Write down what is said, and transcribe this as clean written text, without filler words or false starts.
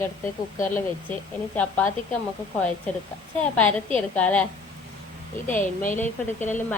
എടുത്ത് കുക്കറിൽ വെച്ച് ഇനി ചപ്പാത്തിക്ക് നമുക്ക് കുഴച്ചെടുക്കാം, പരത്തിയെടുക്കാം അല്ലേ. ഈ day in my life എടുക്കലെല്ലാം.